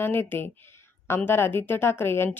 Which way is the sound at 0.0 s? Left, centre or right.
Left.